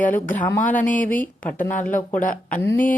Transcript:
గ్రామాలనేవి పట్టణాల్లో కూడా అన్ని.